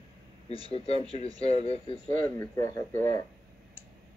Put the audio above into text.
בזכותם של ישראל על ארץ ישראל מכוח התורה.